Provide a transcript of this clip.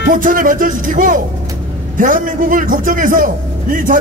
도천을 발전시키고 대한민국을 걱정해서 이 자리.